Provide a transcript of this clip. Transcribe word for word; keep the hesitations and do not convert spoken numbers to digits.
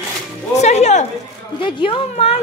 Sergio, did your mom